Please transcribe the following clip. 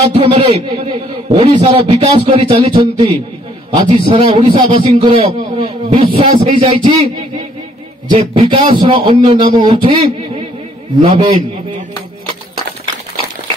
ମାଧ୍ୟମରେ ଓଡ଼ିଶାର ବିକାଶ କରି ଚାଲିଛନ୍ତି। ଆଜି ସାରା ଓଡ଼ିଶାବାସୀଙ୍କର ବିଶ୍ୱାସ ହେଇଯାଇଛି ଯେ ବିକାଶର ଅନ୍ୟ ନାମ ହେଉଛି ନବୀନ।